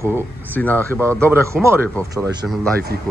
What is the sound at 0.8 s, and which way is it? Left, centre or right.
Speech, centre.